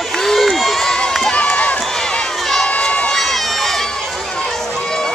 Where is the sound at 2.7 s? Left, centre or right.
Left.